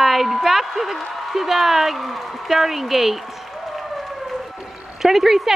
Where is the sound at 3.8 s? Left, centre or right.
Centre.